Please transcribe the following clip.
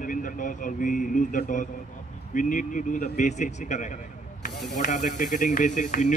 Win the toss or we lose the toss, we need to do the basics correct. So what are the cricketing basics? We need